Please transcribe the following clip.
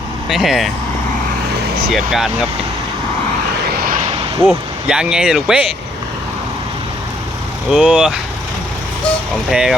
แม่ เสียการครับ โอ้ยางไงแต่ลูกเป้ โอ้ ของแท้ครับ